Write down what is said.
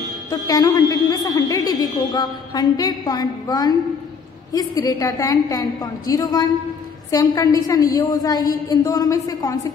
तो 10 और 100 में से 100 ही बिग होगा। 100.1 is greater than 10.01। Same condition ये हो जाएगी, इन दोनों में से कौन सी।